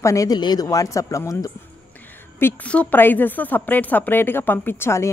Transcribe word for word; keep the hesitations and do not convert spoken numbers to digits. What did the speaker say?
అనేది లేదు వాట్సాప్లో. ముందు pics, prices separate సపరేట్గా పంపించాలి.